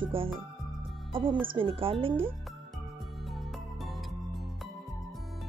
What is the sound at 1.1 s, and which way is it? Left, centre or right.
Speech, centre.